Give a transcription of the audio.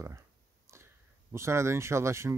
Bu sene de inşallah şimdi.